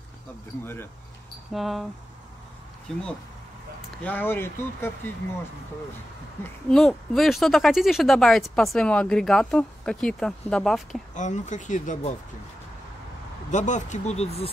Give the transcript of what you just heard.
От дымаря. Да. Тимур, я говорю, тут коптить можно тоже. Ну, вы что-то хотите еще добавить по своему агрегату? Какие-то добавки? А ну какие добавки? Добавки будут за.